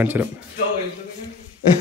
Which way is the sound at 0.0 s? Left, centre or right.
Centre.